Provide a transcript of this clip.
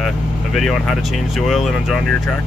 A video on how to change the oil in a John Deere tractor.